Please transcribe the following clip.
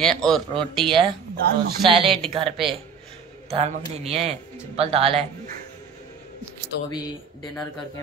और रोटी है और सैलेड घर पे। दाल मखनी नहीं है, सिंपल दाल है। तो अभी डिनर करके।